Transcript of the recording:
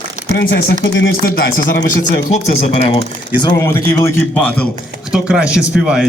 Принцеса, ходи, не встидайся. Зараз ми ще цього хлопця заберемо і зробимо такий великий батл. Хто краще співає.